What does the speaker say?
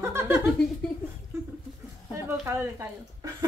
El bocado le cayó.